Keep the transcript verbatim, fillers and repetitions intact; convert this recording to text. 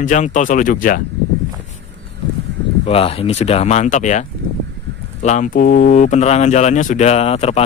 Panjang Tol Solo Jogja. Wah, ini sudah mantap ya. Lampu penerangan jalannya sudah terpasang.